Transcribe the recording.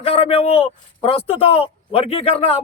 ప్రకారం మేము ప్రస్తుతం వర్గీకరణ.